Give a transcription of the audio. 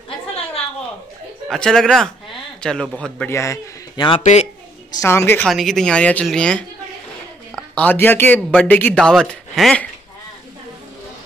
अच्छा लग रहा। अच्छा लग रहा? चलो बहुत बढ़िया है। यहाँ पे शाम के खाने की तैयारियां चल रही हैं। आद्या के बर्थडे की दावत है।